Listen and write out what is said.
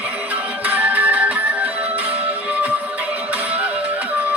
(no speech)